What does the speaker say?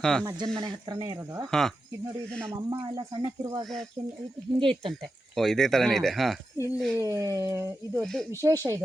ನಮ್ಮ ಅಜ್ಜನ ಮನೆ ಹತ್ರನೇ ಇರೋದು. ಇದು ನೋಡಿ, ಇದು ನಮ್ಮ ಅಮ್ಮ ಎಲ್ಲ ಸಣ್ಣಕ್ಕಿರುವಾಗ ಇದು ಹಿಂಗೆ ಇತ್ತಂತೆ. ಓ, ಇದೇ ಥರನೇ ಇದೆ. ಇಲ್ಲಿ ಇದು ಅದು ವಿಶೇಷ ಇದು.